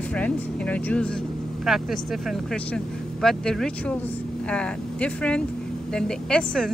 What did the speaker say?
Different, Jews practice different, Christians, but the rituals are different than the essence.